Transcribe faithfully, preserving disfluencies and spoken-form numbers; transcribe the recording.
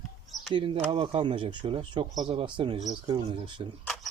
Dibinde hava kalmayacak şöyle. Çok fazla bastırmayacağız. Kırılmayacak şimdi.